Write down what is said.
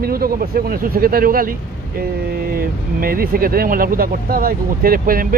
Minuto conversé con el subsecretario Gali, me dice que tenemos la ruta cortada y como ustedes pueden ver,